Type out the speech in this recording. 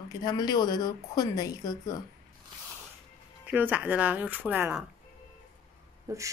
给他们遛的都困的一个个。这又咋的了？又出来了？又吃。